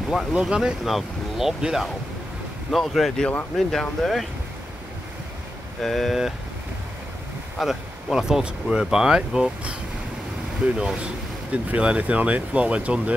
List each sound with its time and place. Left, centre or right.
0.3 s speech: centre
5.8 s speech: centre
7.5 s speech: centre